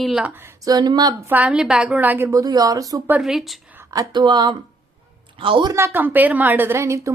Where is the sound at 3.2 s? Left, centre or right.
Centre.